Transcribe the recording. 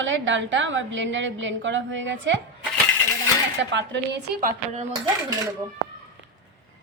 ডালটা আমার ব্লেন্ডারে ব্লেন্ড করা হয়ে গেছে। এবার আমি একটা পাত্র নিয়েছি, পাত্রটার মধ্যে ঢেলে নেবো।